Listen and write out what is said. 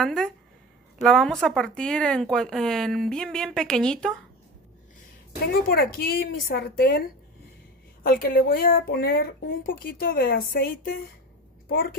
La vamos a partir en bien, bien pequeñito. Tengo por aquí mi sartén al que le voy a poner un poquito de aceite porque